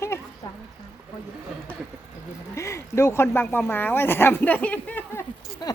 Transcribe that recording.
ดูคนบางปะมาว่าทำได้